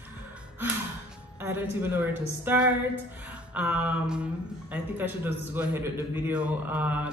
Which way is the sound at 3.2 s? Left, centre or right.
Centre.